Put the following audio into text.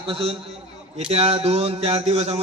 पासून येत्या 2-4 दिवसामध्ये.